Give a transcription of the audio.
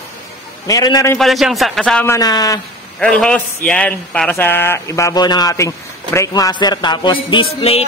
Meron na rin pala siyang kasama na Earl hose. Yan, para sa ibabaw ng ating brake master. Tapos display.